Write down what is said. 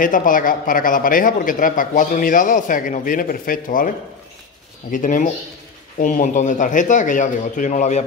Para cada pareja, porque trae para 4 unidades, o sea que nos viene perfecto, ¿vale? Aquí tenemos un montón de tarjetas, que ya os digo, esto yo no lo había